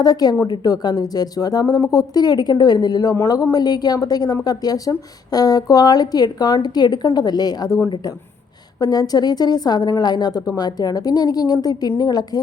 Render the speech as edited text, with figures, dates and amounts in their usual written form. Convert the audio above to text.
അതൊക്കെ അങ്ങോട്ട് ഇട്ട് വെക്കാമെന്ന് വിചാരിച്ചു. അതാകുമ്പോൾ നമുക്ക് ഒത്തിരി എടുക്കേണ്ടി വരുന്നില്ലല്ലോ. മുളകും മല്ലിയൊക്കെ ആകുമ്പോഴത്തേക്ക് നമുക്ക് അത്യാവശ്യം ക്വാണ്ടിറ്റി എടുക്കേണ്ടതല്ലേ, അതുകൊണ്ടിട്ട്. അപ്പം ഞാൻ ചെറിയ ചെറിയ സാധനങ്ങൾ അതിനകത്തോട്ട് മാറ്റുകയാണ്. പിന്നെ എനിക്ക് ഇങ്ങനത്തെ ടിന്നുകളൊക്കെ